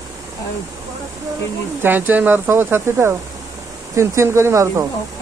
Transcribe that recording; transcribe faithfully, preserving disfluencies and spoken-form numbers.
ଚାଇଁ ଚାଇଁ ମାରୁଥିବ ଛାତିଟା, ଆଉ ଚିନ୍ ଚିନ୍ କରି ମାରୁଥିବ।